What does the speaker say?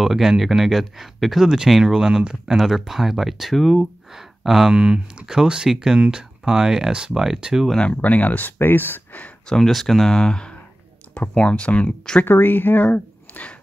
Again, you're going to get, because of the chain rule, another pi by 2, cosecant pi s by 2, and I'm running out of space, so I'm just going to perform some trickery here.